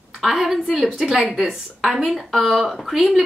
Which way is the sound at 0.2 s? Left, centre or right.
Centre.